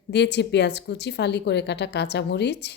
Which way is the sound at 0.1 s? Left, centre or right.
Left.